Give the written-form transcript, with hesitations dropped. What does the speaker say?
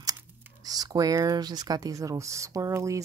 squares. It's got these little swirlies.